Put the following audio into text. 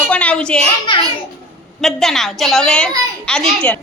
કોણ આવું છે? બધા ના. ચલો, હવે આદિત્ય.